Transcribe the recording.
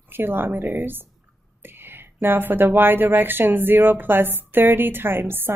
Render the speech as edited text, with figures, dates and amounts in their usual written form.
kilometers. Now for the y direction, 0 plus 30 times